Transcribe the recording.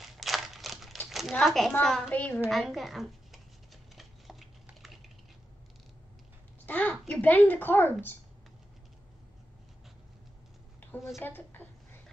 Not my favorite. I'm gonna. Stop! You're bending the cards. Don't look at the cards.